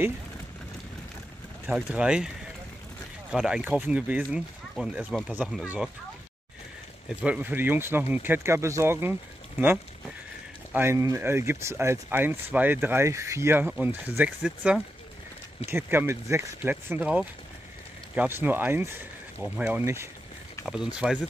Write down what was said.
Tag 3, gerade einkaufen gewesen und erstmal ein paar Sachen besorgt. Jetzt wollten wir für die Jungs noch einen Kettcar besorgen. Ne? Ein gibt es als 1, 2, 3, 4 und 6 Sitzer. Ein Kettcar mit 6 Plätzen drauf. Gab es nur eins, brauchen wir ja auch nicht. Aber so ein 2-Sitzer.